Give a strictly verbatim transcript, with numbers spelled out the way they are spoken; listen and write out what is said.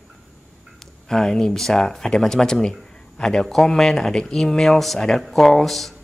Nah, ini bisa ada macam-macam nih. Ada comment, ada emails, ada calls.